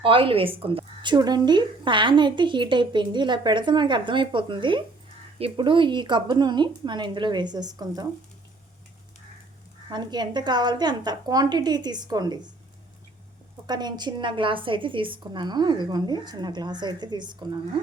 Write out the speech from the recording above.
Oil వేసుకుందాం. చూడండి, pan అయితే హీట్ అయిపోయింది. ఇలా పెడితే మనకి అర్థమైపోతుంది. ఇప్పుడు ఈ కొబ్బరి నూనె మనం ఇందులో వేసేసుకుందాం. మనకి ఎంత కావాలంటే అంత క్వాంటిటీ తీసుకోండి. నేను చిన్న గ్లాస్ అయితే తీసుకున్నాను. ఇదిగోండి, చిన్న గ్లాస్ అయితే తీసుకున్నాను.